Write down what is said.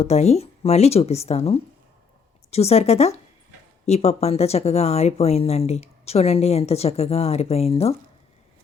మళ్ళీ చూపిస్తాను. చూసారు కదా, ఈ పప్పు అంతా చక్కగా ఆరిపోయిందండి. చూడండి ఎంత చక్కగా ఆరిపోయిందో.